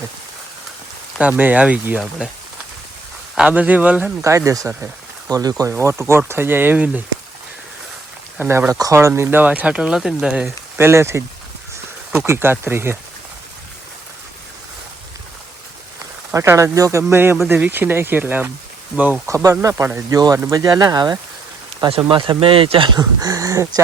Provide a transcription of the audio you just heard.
ત્યાં મેં આવી ગયો આપણે. આ બધી વલ છે ને કાયદેસર છે, ઓલી કોઈ ઓટ ગોટ થઈ જાય એવી નહીં. અને આપણે ખળની દવા છાંટેલ હતી ને, પહેલેથી જ ટૂંકી કાતરી છે. અટાણા જો કે મેં એ બધી વીખી નાખી એટલે આમ બહુ ખબર ના પડે, જોવાની મજા ના આવે. પાછો માથે મેં ચાલુ.